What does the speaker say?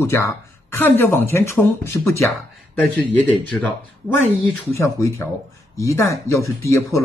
佳，看着往前冲是不假，但是也得知道，万一出现回调，一旦要是跌破了。